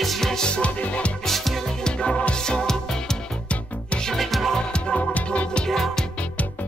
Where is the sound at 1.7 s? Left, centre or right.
Left.